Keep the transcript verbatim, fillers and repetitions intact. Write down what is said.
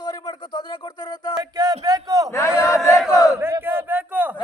ಮಾಡ್ಕೊ ತೊಂದರೆ ಕೊಡ್ತಾರೆ. ಬೇಕೇ ಬೇಕು, ನ್ಯಾಯ ಬೇಕು, ಬೇಕೇ ಬೇಕು.